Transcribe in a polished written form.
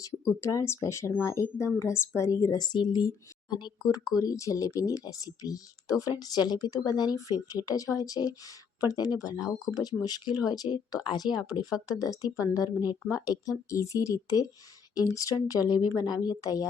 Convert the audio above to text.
ઉત્તરાયણ સ્પેશિયલમાં એકદમ રસભરી, રસીલી અને કુરકુરી જલેબીની રેસીપી. તો ફ્રેન્ડ્સ, જલેબી તો બધાની ફેવરેટ જ હોય છે, પણ તેને બનાવવું ખૂબ જ મુશ્કેલ હોય છે. તો આજે આપણે ફક્ત 10થી 15 મિનિટમાં એકદમ ઇઝી રીતે ઇન્સ્ટન્ટ જલેબી બનાવીને તૈયાર.